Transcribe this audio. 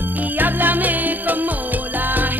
Y háblame como la